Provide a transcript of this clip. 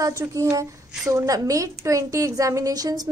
आ चुकी हैं। सो मई 20 एग्जामिनेशंस।